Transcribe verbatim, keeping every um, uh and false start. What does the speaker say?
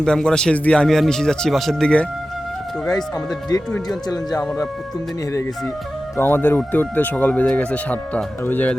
ব্যায়াম করা শেষ দিয়ে আমি আর নিশি যাচ্ছি বাসার দিকে। তো গাইস, আমাদের day twenty one চ্যালেঞ্জে আমরা প্রথম দিনই হেরে গেছি। তো আমাদের উঠতে উঠতে সকাল বেজে গেছে সাতটা, আর ওই জায়গায়।